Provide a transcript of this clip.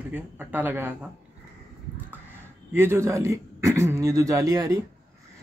के अट्टा लगाया था। ये जो जाली आ रही।